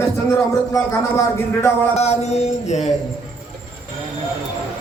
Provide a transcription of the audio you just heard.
Chandra Amritlal Kanabar ગીરગઢડાવાળાની Jay.